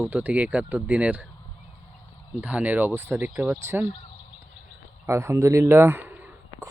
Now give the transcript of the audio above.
70 থেকে 71 দিনের ধানের অবস্থা দেখতে পাচ্ছেন। আলহামদুলিল্লাহ।